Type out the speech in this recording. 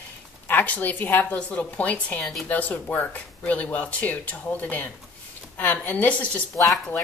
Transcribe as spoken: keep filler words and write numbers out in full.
Actually, if you have those little points handy, those would work really well too to hold it in. Um, and this is just black.